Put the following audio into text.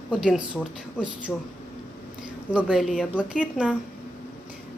Один сорт, ось цю лобелія блакитна.